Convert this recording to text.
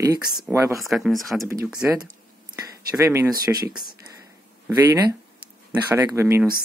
X, y בחזקת מינוס 1 זה בדיוק z, שווה מינוס 6x. והנה, נחלק במינוס.